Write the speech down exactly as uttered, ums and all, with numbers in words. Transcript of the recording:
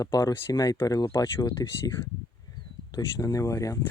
За пару сімей перелопачувати всіх точно не варіант.